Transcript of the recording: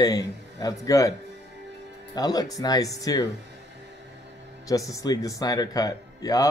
That's good. That looks nice too. Justice League, the Snyder Cut. Yup.